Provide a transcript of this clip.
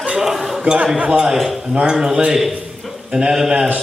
God replied, "An arm and a leg." Then Adam asked,